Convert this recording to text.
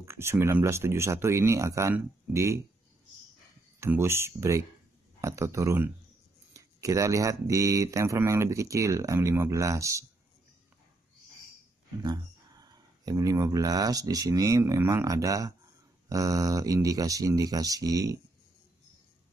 1971 ini akan ditembus break atau turun. Kita lihat di time frame yang lebih kecil, M15. Nah, M15 di sini memang ada indikasi-indikasi.